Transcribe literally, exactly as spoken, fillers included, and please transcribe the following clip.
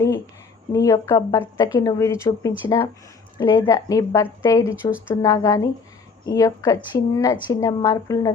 నీ యొక్క భర్తకి నువ్వు ఇది చూపించినా లేదా నీ భర్తే ఇది చూస్తున్నా కానీ ఈ యొక్క చిన్న చిన్న మార్పులను.